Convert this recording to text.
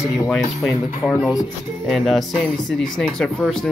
City Lions playing the Cardinals, and Sandy City Snakes are first.